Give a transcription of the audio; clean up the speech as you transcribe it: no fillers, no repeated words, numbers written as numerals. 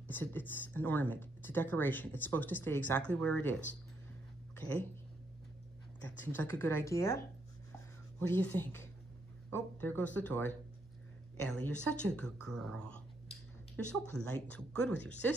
It's an ornament. It's a decoration. It's supposed to stay exactly where it is. Okay, that seems like a good idea. What do you think? Oh, there goes the toy. Ellie, you're such a good girl. You're so polite and so good with your sister.